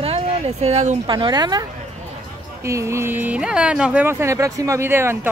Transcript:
Les he dado un panorama y nada, nos vemos en el próximo video entonces.